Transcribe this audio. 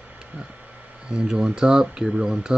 Angel on top, Gabriel on top.